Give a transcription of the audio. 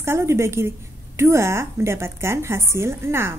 Kalau dibagi 2 mendapatkan hasil 6.